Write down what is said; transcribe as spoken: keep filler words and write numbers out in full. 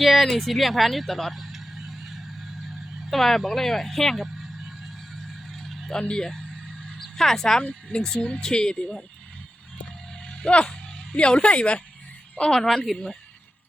แกนี่สิเลี้ยงพานอยู่ตลอด แต่ว่าบอกเลยว่าแห้งครับ จอห์นเดียร์ ห้าสามหนึ่งศูนย์เคติว่า เอ้อเลี้ยวเลยว่ะว่าหอนวันขึ้นว่ะ